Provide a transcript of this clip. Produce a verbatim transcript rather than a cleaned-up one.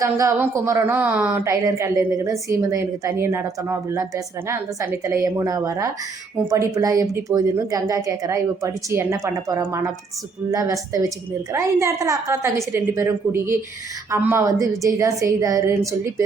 கங்காவும் குமரனும் tailor கடையில் இருந்துக்கிட்டு சீமந்தம் எனக்கு தனியாக நடத்தணும் அப்படிலாம் பேசுகிறாங்க. அந்த சமயத்தில் யமுனா வரா. உன் படிப்புலாம் எப்படி போகுதுன்னு கங்கா கேட்குறா. இவ படித்து என்ன பண்ண போகிறா, மனசு ஃபுல்லாக விஷத்தை வச்சுக்கின்னு இருக்கிறா. இந்த இடத்துல அக்கா தங்கச்சி ரெண்டு பேரும் கூடி அம்மா வந்து விஜய் தான் செய்தாருன்னு சொல்லி.